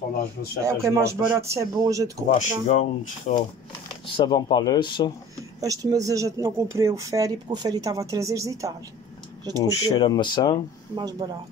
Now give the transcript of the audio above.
É o que é mais barato, se é bom, a gente compra. Vai chegando, só sabão para a louça. Este mês a gente não comprei o Fairy, porque o Fairy estava a 3 € e tal. A gente Um cheiro a maçã. Mais barato.